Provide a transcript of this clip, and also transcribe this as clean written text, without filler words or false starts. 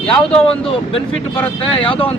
ಯಾವುದೋ ಒಂದು ಬೆನಿಫಿಟ್ ಬರುತ್ತೆ, ಯಾವುದೋ ಒಂದು.